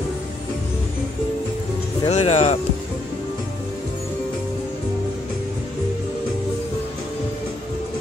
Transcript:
Fill it up.